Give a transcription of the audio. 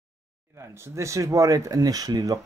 So this is what it initially looked